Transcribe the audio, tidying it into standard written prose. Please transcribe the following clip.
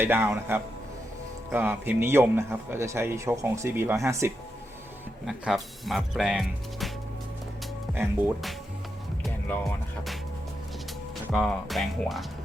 Down นะครับ ก็พิมพ์นิยมนะครับ ก็จะใช้โช้คของ CB 150 นะครับ มาแปลงบูชแกนล้อนะครับ แล้วก็แปลงหัว